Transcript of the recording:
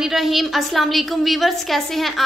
रहीम। अस्सलाम वालेकुम वीवर्स, कैसे हैं?